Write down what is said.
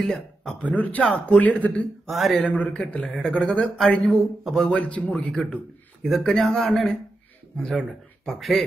ഇല്ല. അപ്പനൊരു ചാക്കോലി എടുത്തിട്ട് ആരേലും കൂടെ ഒരു കെട്ടില്ല, ഇടക്കിടക്കത് അഴിഞ്ഞു പോകും. അപ്പൊ അത് വലിച്ച് മുറുക്കി കെട്ടും. ഇതൊക്കെ ഞാൻ കാണണേ, മനസ്സിലാവണ്ടേ? പക്ഷേ.